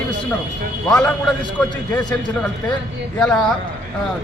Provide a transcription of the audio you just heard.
జీవిస్తున్నారు. వాళ్ళని కూడా తీసుకొచ్చి జిహెచ్ఎంసీలో కలిపితే ఇలా.